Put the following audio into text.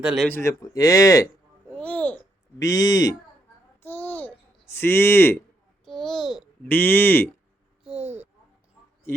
లేవిసి చెప్పు. A B C D.